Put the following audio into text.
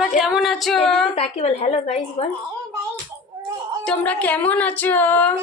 কেমন আছো? তাকে বল, হ্যালো গাইস বল। তোমরা কেমন আছো?